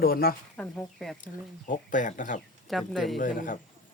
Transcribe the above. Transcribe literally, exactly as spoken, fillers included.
โดนเนาะ อันหกแปดนั่นเอง หกแปดนะครับ จับได้ เต็มๆเลยนะครับ